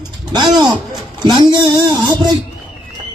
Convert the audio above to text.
ನಾನು ನನಗೆ ಆಪರೇಷನ್.